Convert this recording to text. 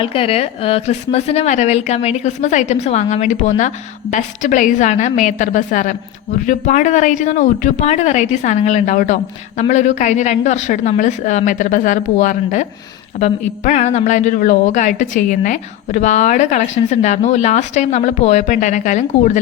ആൾക്കാർ ക്രിസ്മസിനെ വരവേൽക്കാൻ വേണ്ടി ക്രിസ്മസ് ഐറ്റംസ് വാങ്ങാൻ വേണ്ടി പോകുന്ന ബെസ്റ്റ് പ്ലേസ് ആണ് മേത്തർ ബസാർ. ഒരുപാട് വെറൈറ്റി എന്ന് പറഞ്ഞാൽ ഒരുപാട് വെറൈറ്റി സാധനങ്ങൾ ഉണ്ടാവും കേട്ടോ. നമ്മളൊരു കഴിഞ്ഞ 2 വർഷമായിട്ട് നമ്മൾ മേത്തർ ബസാർ പോവാറുണ്ട്. അപ്പം ഇപ്പോഴാണ് നമ്മളതിന്റെ ഒരു വ്ളോഗായിട്ട് ചെയ്യുന്നത്. ഒരുപാട് കളക്ഷൻസ് ഉണ്ടായിരുന്നു. ലാസ്റ്റ് ടൈം നമ്മൾ പോയപ്പോൾ ഉണ്ടായതിനേക്കാളും കൂടുതൽ.